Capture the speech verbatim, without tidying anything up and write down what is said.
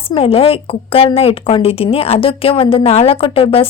ಮೇಲೆ ಕುಕ್ಕರ್ನ ಇಟ್ಕೊಂಡಿದ್ದೀನಿ. ಅದಕ್ಕೆ ಒಂದು ನಾಲ್ಕು ಟೇಬಲ್.